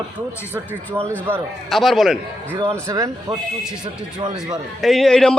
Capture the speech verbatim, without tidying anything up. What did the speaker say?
Two ছেষট্টি চুয়াল্লিশ বারো। আবার বলেন। Zero one seven four two ছেষট্টি চুয়াল্লিশ বারো। এই এই নাম্বার।